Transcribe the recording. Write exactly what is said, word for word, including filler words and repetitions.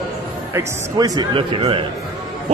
Exquisite looking, isn't it?